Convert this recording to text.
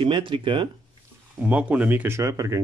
Simètrica, moco una mica això, perquè.